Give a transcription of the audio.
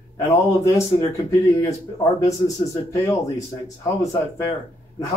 And all of this, and they're competing against our businesses that pay all these things. How is that fair? And how